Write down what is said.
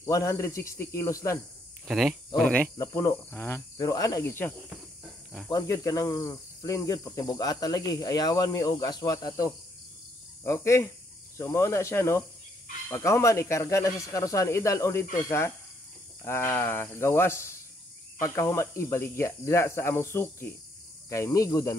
160 kilos lan. Kani? Oh, Puno ni? Napuno. Ah. Pero ana gyud siya. Ah. Kuan gyud kanang plain gyud pati bugata lagi. Ayawan mi og aswat ato. Okay. So mao na siya, no. Pagkahuman ikarga na siya sa karusahan, idal-on dito sa gawas. Pagkahuman ibaligya dira sa among suki kay Migo Dan.